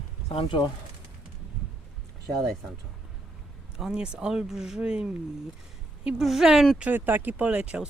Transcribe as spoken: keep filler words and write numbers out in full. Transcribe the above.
Sancho. Siadaj, Sancho. On jest olbrzymi. I brzęczy taki, poleciał.